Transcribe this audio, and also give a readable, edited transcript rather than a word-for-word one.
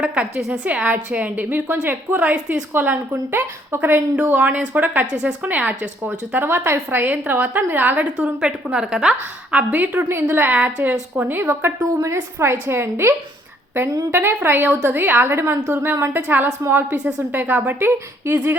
Cut చేసేసి add చేయండి. మీరు కొంచెం ఎక్కువ రైస్ తీసుకోవాలనుకుంటే ఒక 2 ఆనియన్స్ కూడా కట్ చేసేసుకుని యాడ్ చేసుకోవచ్చు. తర్వాత అవి ఫ్రై అయిన తర్వాత మీరు ఆల్రెడీ తురుము పెట్టుకున్నారు కదా, ఆ బీట్రూట్ని ఇందులో యాడ్ చేసుకొని ఒక 2 మినిట్స్ ఫ్రై చేయండి. వెంటనే ఫ్రై అవుతుంది. ఆల్రెడీ మనం తురిమామంటే చాలా స్మాల్ పీసెస్ ఉంటాయి కాబట్టి ఈజీగా.